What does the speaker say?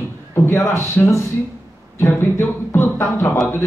Porque era a chance, de repente, de eu implantar um trabalho, de eu